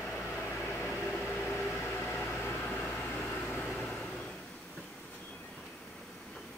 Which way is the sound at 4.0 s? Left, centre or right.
Centre.